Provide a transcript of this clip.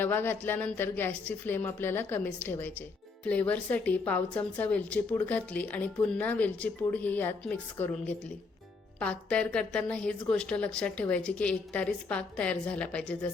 रवा घातल्यानंतर गॅसची फ्लेम आपल्याला कमीच ठेवायची. फ्लेवरसाठी पाव चमचा वेलची पूड घातली आणि पुन्हा वेलची पूड ही यात मिक्स करून घेतली. पाक तयार करताना हीच गोष्ट लक्षात ठेवायची की एकतारीच पाक तयार झाला पाहिजे.